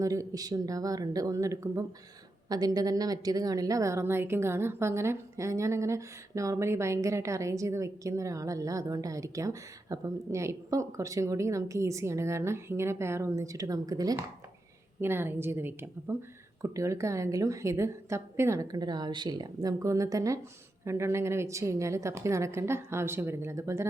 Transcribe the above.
ഒരു ഇഷ്യൂ ഉണ്ടാവാറുണ്ട്. ഒന്നെടുക്കുമ്പം അതിന്റെ തന്നെ മറ്റേത് കാണില്ല, വേറൊന്നായിരിക്കും കാണുക. അപ്പം അങ്ങനെ ഞാനങ്ങനെ നോർമലി ഭയങ്കരമായിട്ട് അറേഞ്ച് ചെയ്ത് വെക്കുന്ന ഒരാളല്ല, അതുകൊണ്ടായിരിക്കാം. അപ്പം ഞാൻ ഇപ്പോൾ കുറച്ചും കൂടി നമുക്ക് ഈസിയാണ്. കാരണം ഇങ്ങനെ പെയർ ഒന്നിച്ചിട്ട് നമുക്കിതിൽ ഇങ്ങനെ അറേഞ്ച് ചെയ്ത് വെക്കാം. അപ്പം കുട്ടികൾക്കാണെങ്കിലും ഇത് തപ്പി നടക്കേണ്ട ഒരു ആവശ്യമില്ല. നമുക്കൊന്ന് തന്നെ രണ്ടെണ്ണം ഇങ്ങനെ വെച്ച് കഴിഞ്ഞാൽ തപ്പി നടക്കേണ്ട ആവശ്യം വരുന്നില്ല. അതുപോലെ തന്നെ.